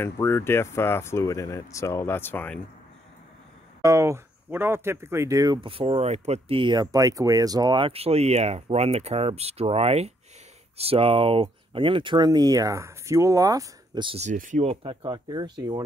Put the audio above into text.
And rear diff fluid in it, so that's fine. So what I'll typically do before I put the bike away is I'll actually run the carbs dry. So I'm going to turn the fuel off. This is the fuel petcock there, so you want